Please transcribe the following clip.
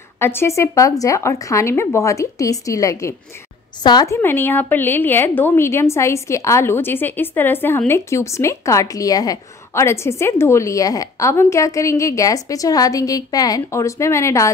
अच्छे से पक जाए और खाने में बहुत ही टेस्टी लगे। साथ ही मैंने यहाँ पर ले लिया है 2 मीडियम साइज़ के आलू, जिसे इस तरह से हमने क्यूब्स में काट लिया है और अच्छे से धो लिया है। अब हम क्या करेंगे, गैस पे चढ़ा देंगे एक पैन और उसमें मैंने डाल